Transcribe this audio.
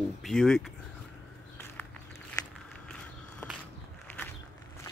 Buick.